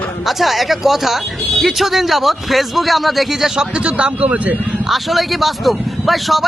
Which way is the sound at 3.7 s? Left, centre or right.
Right.